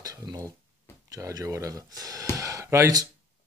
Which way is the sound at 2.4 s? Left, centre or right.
Right.